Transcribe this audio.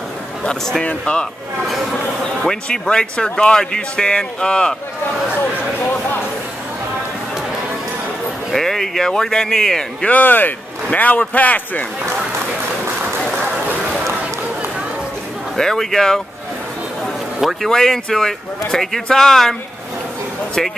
Gotta stand up. When she breaks her guard, you stand up. There you go. Work that knee in. Good. Now we're passing. There we go. Work your way into it. Take your time. Take